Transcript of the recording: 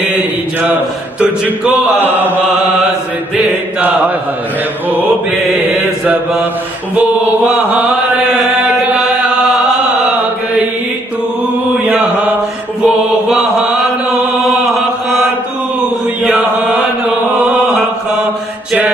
मेरी जान तुझको आवाज देता है वो बेज़बां, वो वहाँ रह गया गई तू यहाँ, वो वहाँ नौहा तू यहाँ नौहा।